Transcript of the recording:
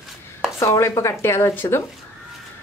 Zola ഇപ്പോൾ cut ചെയ്യാതെ വെച്ചതും.